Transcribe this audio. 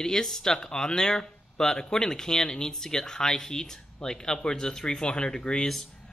It is stuck on there, but according to the can, it needs to get high heat, like upwards of 300-400 degrees.